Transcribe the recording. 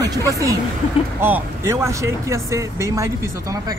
Tipo assim, ó, eu achei que ia ser bem mais difícil. Eu tô na pegada.